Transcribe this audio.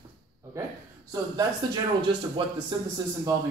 Okay? So that's the general gist of what the synthesis involving